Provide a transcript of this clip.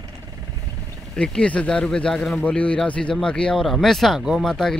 21,000 रुपये जागरण बोली हुई राशि जमा किया और हमेशा गौ माता के।